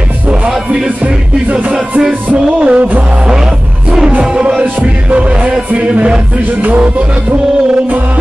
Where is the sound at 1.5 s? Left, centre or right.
Right.